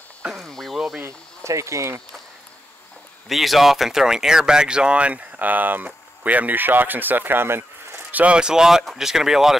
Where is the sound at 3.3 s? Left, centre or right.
Centre; by 8.0 s right.